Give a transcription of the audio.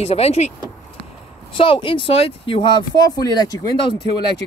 Ease of entry. So inside you have 4 fully electric windows and 2 electric